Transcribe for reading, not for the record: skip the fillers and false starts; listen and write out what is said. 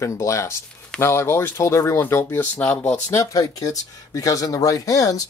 And blast. Now, I've always told everyone don't be a snob about Snaptite kits because in the right hands,